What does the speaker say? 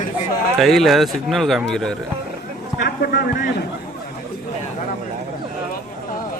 கையில் signal காமிக்கிறாரு. Start பண்ணா விநாயகர்.